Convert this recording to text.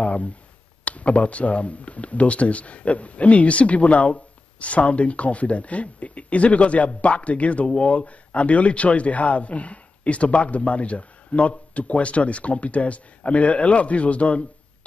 about those things. I mean, you see people now sounding confident. Is it because they are backed against the wall and the only choice they have is to back the manager, not to question his competence? I mean, a lot of this was done.